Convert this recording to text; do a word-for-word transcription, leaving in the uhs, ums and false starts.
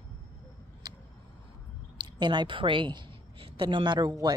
And I pray that no matter what